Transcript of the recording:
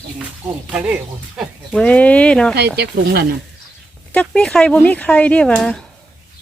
กินกุ้งทะเลพุ่น เว้ยเนาะ ใส่จักถุงแล้วน่ะ จักมีใครบ่มีใครดิวะ